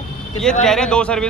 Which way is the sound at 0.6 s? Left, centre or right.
Centre.